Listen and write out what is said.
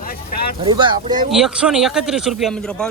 હરીભાઈ, આપણે 131 રૂપિયા મિત્રો ભાવ.